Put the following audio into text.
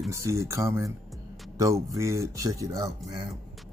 See it coming. Dope vid. Check it out, man.